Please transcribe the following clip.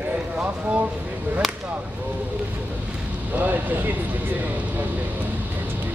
Passport, red card.